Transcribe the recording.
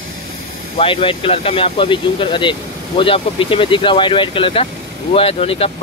White white colour का। मैं आपको अभी जूम कर दे, वो जो आपको पीछे में दिख रहा है white white colour का, वो है धोनी का।